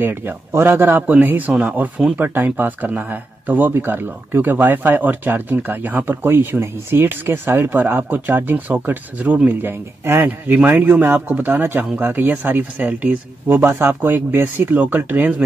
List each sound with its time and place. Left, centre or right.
0.0 s speech: right